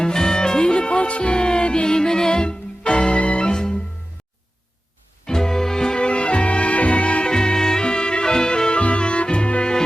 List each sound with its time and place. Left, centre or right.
0.0 s music: left
3.4 s music: left
5.2 s music: centre
6.0 s music: left
7.3 s music: left
7.9 s music: left
8.7 s music: left